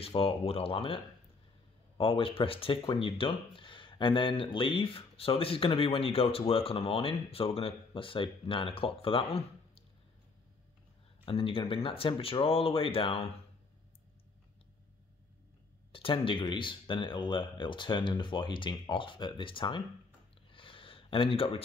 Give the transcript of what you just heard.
For wood or laminate. Always press tick when you're done. And then leave. So this is going to be when you go to work on a morning. So we're going to, let's say 9 o'clock for that one. And then you're going to bring that temperature all the way down to 10 degrees. Then it'll turn the underfloor heating off at this time. And then you've got